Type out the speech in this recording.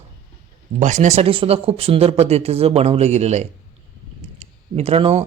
बसण्यासाठी सुद्धा खूप सुंदर पद्धतीचं बनवलं गेलेलं आहे मित्रांनो.